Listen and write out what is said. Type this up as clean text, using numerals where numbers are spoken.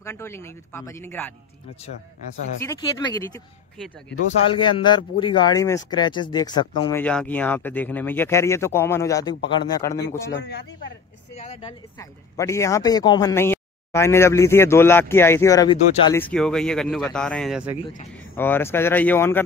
Controlling नहीं हुई तो पापा जी ने गिरा दी थी। अच्छा ऐसा है। सीधे खेत में गिरी थी, खेत वगैरह। 2 साल के अंदर पूरी गाड़ी में स्क्रैचेस देख सकता हूँ मैं यहाँ की, यहाँ पे देखने में। ये खैर ये तो कॉमन हो जाती है पकड़ने अकड़ने में कुछ लग जाती, पर इससे ज्यादा डल इस साइड है, बट यहाँ पे ये कॉमन नहीं है। भाई ने जब ली थी ये 2 लाख की आई थी और अभी 2.40 की हो गई है, गन्नू बता रहे हैं जैसे कि। और इसका जरा ये ऑन कर।